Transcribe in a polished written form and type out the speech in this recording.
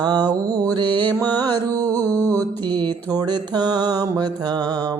जाऊ रे मारुती थोडे थांब थांब.